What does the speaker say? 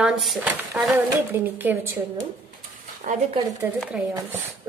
அதை வந்து இப்படி நிற்க வச்சிடணும். அதுக்கு அடுத்தது க்ரையான்ஸ்.